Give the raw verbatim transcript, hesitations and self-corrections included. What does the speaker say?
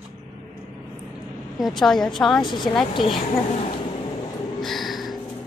Giờ cho giờ cho chỉ chỉ lấy kỳ.